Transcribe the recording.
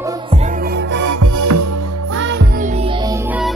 Tell me, baby, why you leave me?